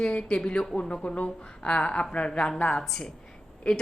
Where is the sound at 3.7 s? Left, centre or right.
Left.